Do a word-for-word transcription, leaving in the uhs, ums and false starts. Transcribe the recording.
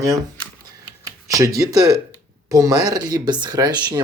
Чи діти померлі без хрещення?